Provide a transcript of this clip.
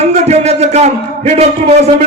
संघ ठेवण्याचं काम हे डॉक्टर बाबासाहेब.